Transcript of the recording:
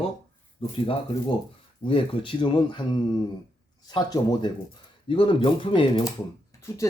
높이가. 그리고 위에 그 지름은 한 4.5 되고, 이거는 명품이에요, 명품. 투째.